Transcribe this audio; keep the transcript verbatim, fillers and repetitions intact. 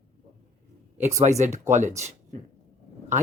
X Y Z college. I.